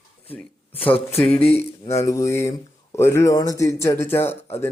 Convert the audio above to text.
Subsidy നൽകുകയും ഒരു loan തിരിച്ചടച്ചാൽ അതിന്.